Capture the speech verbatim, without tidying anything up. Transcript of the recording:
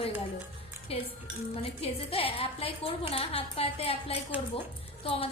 হয়ে গেল। ফেস মানে ফেসে তো অ্যাপ্লাই করব না, হাত পাতে অ্যাপ্লাই করব। তো আমাদের।